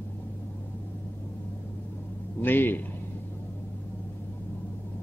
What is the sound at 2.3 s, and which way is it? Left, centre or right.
Speech, left.